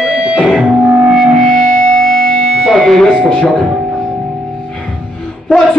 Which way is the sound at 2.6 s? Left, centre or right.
Centre.